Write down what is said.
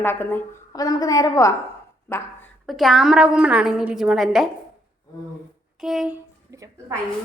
ഉണ്ടാക്കുന്നത്. അപ്പോൾ നമുക്ക് നേരെ പോവാം, ബാ. അപ്പോൾ ക്യാമറ വുമൺ ആണ് ഇനി ലിജിമോളെന്റെ. ഓക്കേ.